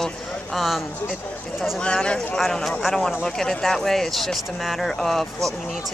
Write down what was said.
It doesn't matter. I don't know. I don't want to look at it that way. It's just a matter of what we need to